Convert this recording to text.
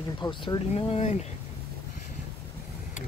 Post 39.